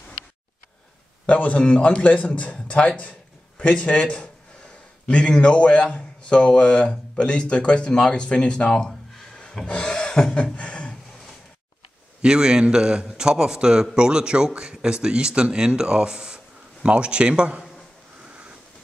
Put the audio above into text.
That was an unpleasant, tight pitch head leading nowhere. So at least the question mark is finished now. Here we're in the top of the boulder choke as the eastern end of Mouse Chamber.